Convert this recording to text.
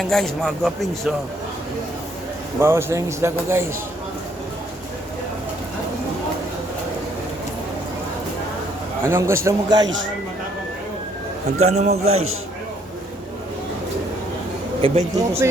Guys, mga gwaping, so bawas na yung isda ko, guys. Anong gusto mo, guys? Magkano mo, guys? Eh, 22.